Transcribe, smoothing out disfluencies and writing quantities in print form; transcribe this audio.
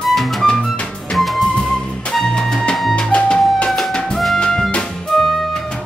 (no speech)